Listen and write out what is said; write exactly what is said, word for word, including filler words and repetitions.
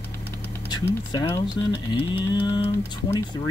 two thousand twenty-three.